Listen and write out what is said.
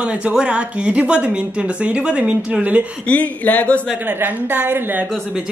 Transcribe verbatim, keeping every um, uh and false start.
എന്ന് വെച്ചാൽ ഒരാൾക്ക് ഇരുപത് മിനിറ്റ് ഉണ്ട്. സോ ഇരുപത് മിനിറ്റിനുള്ളിൽ ഈ ലെഗോസ് ഇതാക്കണ രണ്ടായിരം ലെഗോസ് ഉപയോഗിച്ച്.